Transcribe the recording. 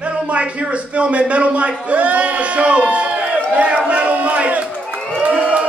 Metal Mike here is filming. Metal Mike films all the shows. Yeah, Metal Mike. You